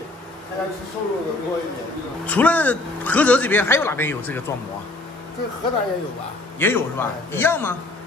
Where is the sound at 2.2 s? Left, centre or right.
Centre.